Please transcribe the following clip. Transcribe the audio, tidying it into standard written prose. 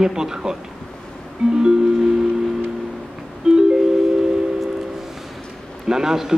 Podchod. Na nástupišti.